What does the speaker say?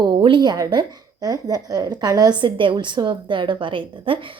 ഹോളിയാണ്, കളേഴ്സിന്റെ ഉത്സവം എന്നാണ് പറയുന്നത്.